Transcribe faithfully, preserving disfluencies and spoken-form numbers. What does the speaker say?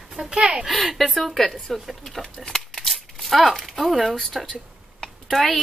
Okay, it's all good, it's all good. I've got this. Oh, oh, they're all stuck to... Do I